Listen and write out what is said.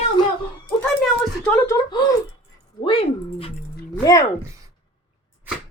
ম্যাও, কোথায় ম্যাও আসছে? চলো চলো, ওই ম্যাও।